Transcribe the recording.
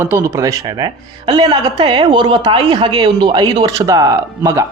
ಅಂತ ಒಂದು ಪ್ರದೇಶ ಇದೆ. ಅಲ್ಲೇನಾಗುತ್ತೆ, ಓರ್ವ ತಾಯಿ ಹಾಗೆ ಒಂದು 5 ವರ್ಷದ ಮಗ.